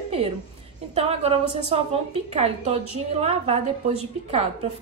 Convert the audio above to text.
Tempero. Então agora vocês só vão picar ele todinho e lavar depois de picado, pra